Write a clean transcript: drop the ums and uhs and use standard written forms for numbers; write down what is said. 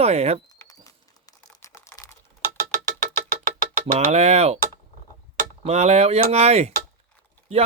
น่อยครับ มาแล้ว มาแล้วยังไง